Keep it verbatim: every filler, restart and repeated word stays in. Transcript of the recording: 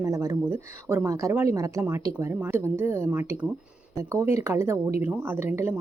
மேலே வரும்போது ஒரு ம கருவாலி மரத்தில் மாட்டிக்குவார். மாட்டு வந்து மாட்டிக்கும். கோவேறு கழுதை ஓடிவிடும். அது ரெண்டில்.